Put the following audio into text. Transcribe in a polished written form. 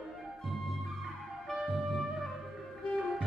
(no speech)